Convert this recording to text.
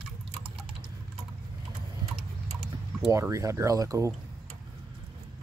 Watery hydraulic oil.